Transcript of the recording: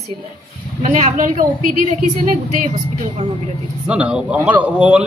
মানে আপোনালোকে OPD ৰাখিছে নে গোটেই হস্পিটেল কৰ্মবিৰতি? নহয়, আমাৰ।